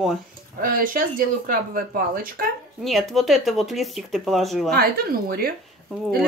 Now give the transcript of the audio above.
Сейчас делаю крабовая палочка. Нет, вот это вот листик ты положила. А, это нори. Вот.